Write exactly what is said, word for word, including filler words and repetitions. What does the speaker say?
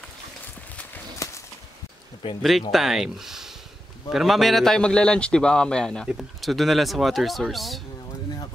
Break time. Pero mamaya na tayo magla-lunch, di ba? Mamaya na. So doon na lang sa water source.